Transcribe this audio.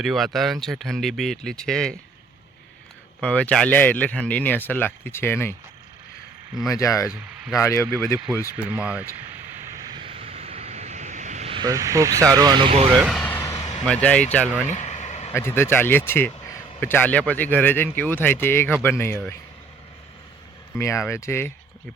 વાતાવરણ છે, ઠંડી બી એટલી છે, પણ હવે ચાલ્યા એટલે ઠંડીની અસર લાગતી છે નહીં, મજા આવે છે. ગાડીઓ બી બધી ફૂલ સ્પીડમાં આવે છે. પણ ખૂબ સારો અનુભવ રહ્યો, મજા આવી ચાલવાની. હજી તો ચાલીએ જ છીએ, પણ ચાલ્યા પછી ઘરે જઈને કેવું થાય છે એ ખબર નહીં. હવે મમ્મી આવે છે. એ.